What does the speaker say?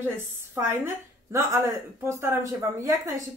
Że jest fajny, no ale postaram się Wam jak najszybciej.